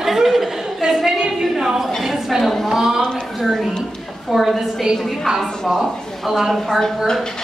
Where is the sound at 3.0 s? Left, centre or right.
Centre.